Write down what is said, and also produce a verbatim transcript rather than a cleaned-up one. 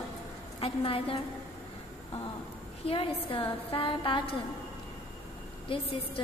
Atomizer. Uh, here is the fire button. This is the